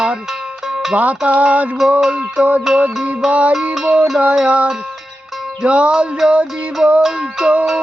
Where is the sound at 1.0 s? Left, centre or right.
Right.